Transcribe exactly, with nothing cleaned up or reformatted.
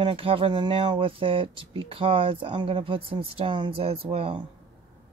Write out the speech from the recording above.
I'm gonna cover the nail with it because I'm gonna put some stones as well.